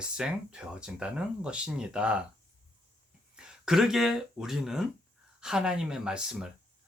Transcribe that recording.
발생되어진다는 것입니다. 그러게 우리는 하나님의 말씀을